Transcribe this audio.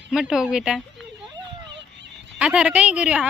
मत ठोक बेटा। आ थारे कई करियो?